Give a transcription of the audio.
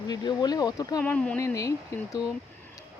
Video বলে অতটা আমার মনে নেই, কিন্তু।